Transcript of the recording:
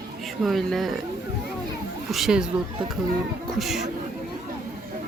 Şöyle bu şezlongda kalıyor kuş.